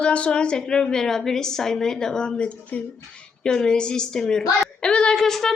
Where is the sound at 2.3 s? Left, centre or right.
Left.